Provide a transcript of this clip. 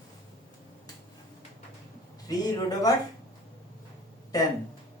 3 root over 10।